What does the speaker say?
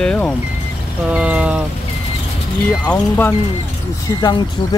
이 아웅반 시장 주변.